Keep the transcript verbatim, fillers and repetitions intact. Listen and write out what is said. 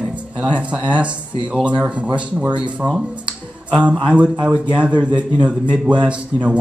And I have to ask the all-American question, where are you from? Um, I would I would gather that, you know, the Midwest, you know,